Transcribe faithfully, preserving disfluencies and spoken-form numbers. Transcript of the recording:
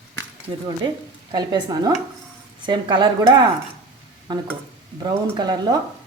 ఇదిగోండి, కలిపేసినాను. Same colour కూడా మనకు బ్రౌన్ కలర్లో.